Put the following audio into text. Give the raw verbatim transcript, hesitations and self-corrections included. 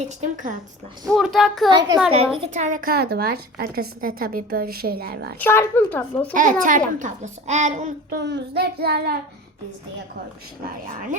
Seçtim kağıtlar. Burada kağıtlar var. Arkadaşlar iki tane kağıdı var. Arkasında tabii böyle şeyler var. Çarpım tablosu falan Evet, çarpım tablosu. Eğer unuttuğumuzda hep zarlar biz diye koymuşlar yani.